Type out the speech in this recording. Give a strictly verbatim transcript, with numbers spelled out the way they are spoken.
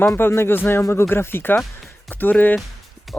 Mam pewnego znajomego grafika, który